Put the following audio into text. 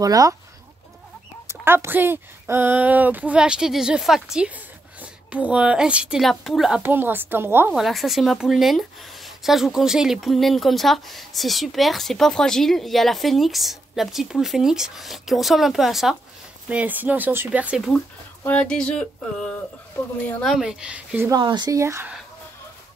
Voilà. Après, vous pouvez acheter des œufs factifs pour inciter la poule à pondre à cet endroit. Voilà, ça c'est ma poule naine. Ça, je vous conseille les poules naines comme ça. C'est super, c'est pas fragile. Il y a la phénix, la petite poule phénix, qui ressemble un peu à ça. Mais sinon, elles sont super ces poules. Voilà des œufs, je sais pas combien il y en a, mais je les ai pas ramassés hier.